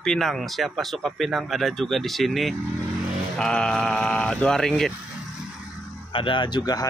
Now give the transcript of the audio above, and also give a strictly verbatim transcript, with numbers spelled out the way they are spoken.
Pinang, siapa suka pinang ada juga di sini. Uh, dua ringgit. Ada juga.